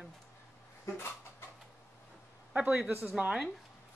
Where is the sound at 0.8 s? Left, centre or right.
Left.